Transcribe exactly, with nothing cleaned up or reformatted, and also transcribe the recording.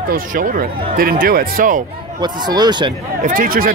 Those children. They didn't do it. So what's the solution? If teachers had